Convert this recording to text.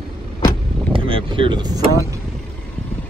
Coming up here to the front.